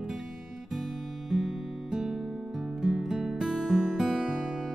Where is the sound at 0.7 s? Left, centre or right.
Centre.